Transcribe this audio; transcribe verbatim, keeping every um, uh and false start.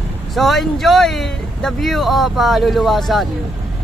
So enjoy the view of uh, Luluwasan.